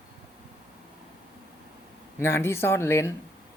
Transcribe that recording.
งานที่ซ่อนเร้น